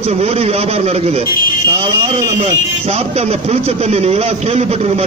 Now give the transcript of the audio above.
கோடி வியாபாரம் நடக்குது. சாதாரண நம்ம சாப்பிட்ட அந்த புளிச்ச தண்ணி நீங்களா கேள்விப்பட்டிருக்க.